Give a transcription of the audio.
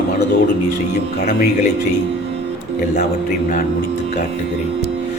மனதோடு நீ செய்யும் கடமைகளை செய். எல்லாவற்றையும் நான் முடித்து காட்டுகிறேன்.